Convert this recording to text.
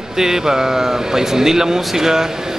Para difundir la música.